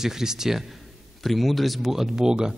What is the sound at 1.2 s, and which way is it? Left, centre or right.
A man's voice, centre.